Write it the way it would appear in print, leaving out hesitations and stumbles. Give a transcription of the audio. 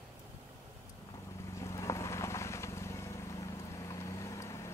(no speech)